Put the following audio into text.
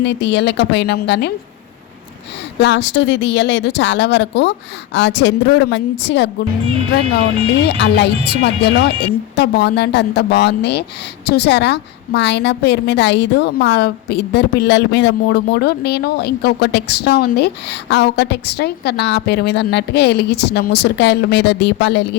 తీయలేకపోయినాం కానీ లాస్ట్ది తీయలేదు చాలా వరకు. చంద్రుడు మంచిగా గుండ్రంగా ఉండి ఆ లైట్స్ మధ్యలో ఎంత బాగుందంటే అంత బాగుంది. చూసారా, మా ఆయన పేరు మీద 5, మా ఇద్దరు పిల్లల మీద 3 3, నేను ఇంకా ఒకటి ఎక్స్ట్రా ఉంది, ఆ ఒకటి ఎక్స్ట్రా ఇంకా నా పేరు మీద అన్నట్టుగా వెలిగించిన. ముసిరికాయల మీద దీపాలు.